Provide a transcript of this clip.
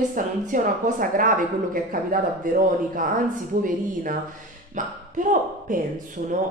Questa non sia una cosa grave quello che è capitato a Veronica, anzi poverina, ma però penso, no?